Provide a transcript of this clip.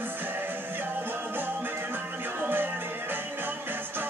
You're a woman, I'm your man. It ain't no mystery.